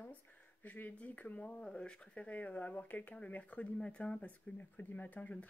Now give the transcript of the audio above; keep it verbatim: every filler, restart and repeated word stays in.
Je lui ai dit que moi, euh, je préférais euh, avoir quelqu'un le mercredi matin parce que le mercredi matin, je ne